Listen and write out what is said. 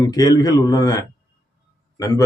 கேள்விகள் உள்ளன. நண்பர்.